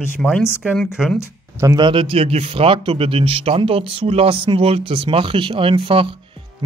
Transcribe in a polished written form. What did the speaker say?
Nicht einscannen könnt. Dann werdet ihr gefragt, ob ihr den Standort zulassen wollt. Das mache ich einfach.